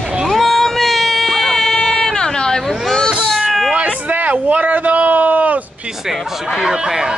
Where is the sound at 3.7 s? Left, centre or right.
Right.